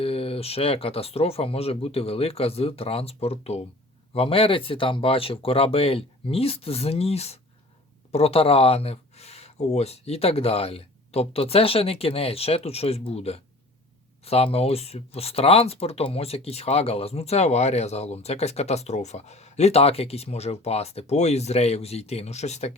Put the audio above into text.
Ще катастрофа може бути велика з транспортом. В Америці там бачив, корабель міст зніс, протаранив. Ось, і так далі. Тобто це ще не кінець, ще тут щось буде. Саме ось з транспортом, ось якийсь хагалас. Ну, це аварія загалом, це якась катастрофа. Літак якийсь може впасти, поїзд з рейок зійти, ну щось таке.